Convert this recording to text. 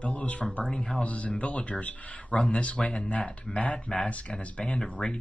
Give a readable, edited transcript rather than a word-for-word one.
Billows from burning houses and villagers run this way and that. Mad Mask and his band of